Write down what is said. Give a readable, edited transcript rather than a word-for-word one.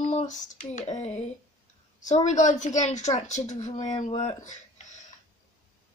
Must be a... Sorry guys for getting distracted from my own work.